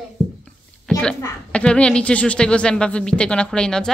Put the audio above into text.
A Klarunia, liczysz już tego zęba wybitego na hulajnodze?